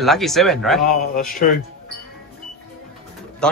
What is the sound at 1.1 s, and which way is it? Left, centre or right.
Speech, left.